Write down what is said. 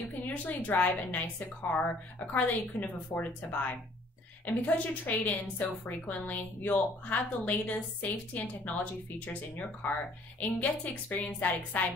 You can usually drive a nicer car, a car that you couldn't have afforded to buy. And because you trade in so frequently, you'll have the latest safety and technology features in your car and you get to experience that excitement.